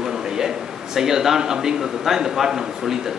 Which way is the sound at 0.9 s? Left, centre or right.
Centre.